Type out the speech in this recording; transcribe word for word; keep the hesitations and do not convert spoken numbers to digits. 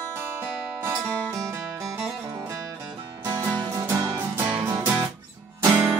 (no speech)